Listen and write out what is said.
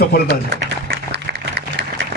સફળતા છે.